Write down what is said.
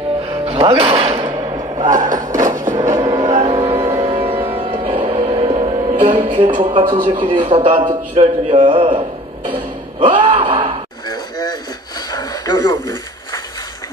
이런 개족 같은 새끼들이 다 나한테 지랄들이야. 어? 예, 여기.